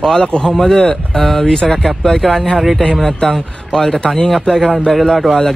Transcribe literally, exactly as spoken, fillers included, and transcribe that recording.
ඔයාලා කොහොමද වීසා එකක් ඇප්ලයි කරන්නේ හරියට? එහෙම නැත්නම් ඔයාලට තනියෙන් ඇප්ලයි කරන්න බැරි වෙලාවට ඔයාලා.